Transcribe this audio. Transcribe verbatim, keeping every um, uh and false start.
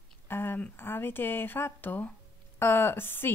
Um, avete fatto? Uh, sì.